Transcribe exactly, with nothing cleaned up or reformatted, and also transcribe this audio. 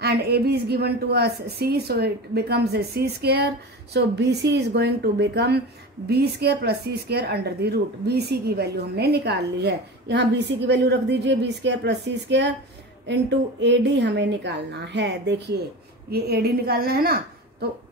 And A B is given to us C, so it becomes a C square. So B C is going to become B square plus C square under the root. B C की value हमने निकाल ली है। यहाँ B C की value रख दीजिए, B square plus C square into A D हमें निकालना है। देखिए ये ए डी निकालना है ना, तो।